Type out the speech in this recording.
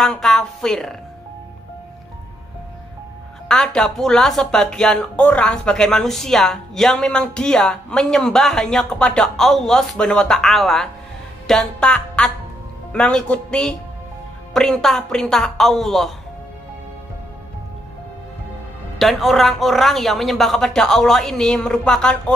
Kafir. Ada pula sebagian orang, sebagian manusia yang memang dia menyembah hanya kepada Allah Subhanahu wa Ta'ala dan taat mengikuti perintah-perintah Allah. Dan orang-orang yang menyembah kepada Allah ini merupakan